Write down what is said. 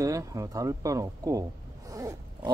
다를 바는 없고.